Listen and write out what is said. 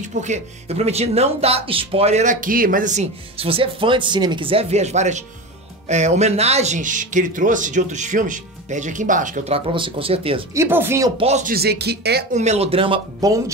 Porque eu prometi não dar spoiler aqui, mas assim, se você é fã de cinema e quiser ver as várias homenagens que ele trouxe de outros filmes, pede aqui embaixo, que eu trago pra você com certeza. E por fim, eu posso dizer que é um melodrama bom.